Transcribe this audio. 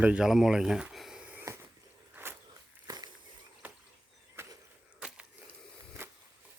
ஜலமூலைங்க.